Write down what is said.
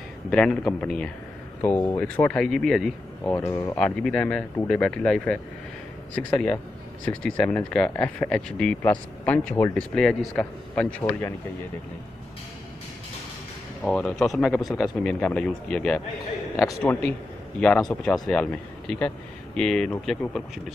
Branded company है। तो 128 GB है जी और 8 GB RAM है, 2 day battery life है। 6.67 इंच का FHD+ punch hole display है जी इसका, पंच होल यानी कि ये देख लें। और 64 मेगापिक्सल का इसमें main camera use किया गया है। X20 1150 रियाल में, ठीक है। ये नोकिया के ऊपर कुछ।